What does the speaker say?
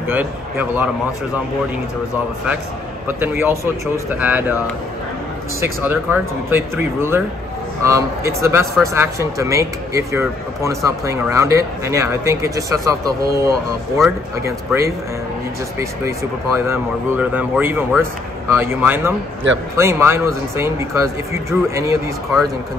Good. You have a lot of monsters on board, you need to resolve effects. But then we also chose to add 6 other cards. We played 3 Ruler. It's the best first action to make if your opponent's not playing around it. And yeah, I think it just shuts off the whole board against Brave, and you just basically super poly them or Ruler them, or even worse, you mine them. Yep. Playing mine was insane because if you drew any of these cards in